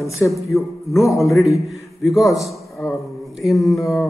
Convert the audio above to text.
Concept you know already, because in